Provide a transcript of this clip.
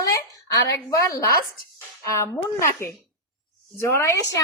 আর একবার লাস্ট মুন্নাকে জড়াইয়ে সে।